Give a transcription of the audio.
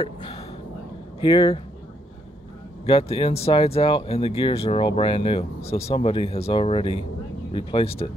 Here, got the insides out and the gears are all brand new. So somebody has already replaced it.